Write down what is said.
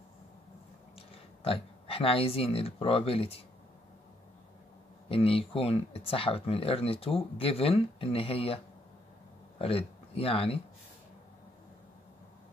طيب، إحنا عايزين ال probability ان يكون اتسحبت من urn 2 given ان هي red، يعني.